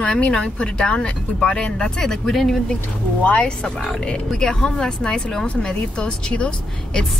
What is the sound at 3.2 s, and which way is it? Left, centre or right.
Speech, left.